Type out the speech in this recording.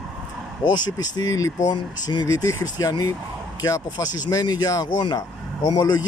Όσοι πιστοί λοιπόν, συνειδητοί χριστιανοί και αποφασισμένοι για αγώνα, ομολογοί.